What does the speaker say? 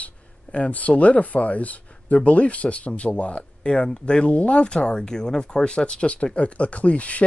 and solidifies their belief systems a lot. And they love to argue. And of course, that's just a cliche.